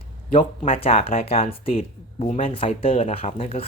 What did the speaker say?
ยกมาจากรายการ Street Woman Fighter นะครับนั่นก็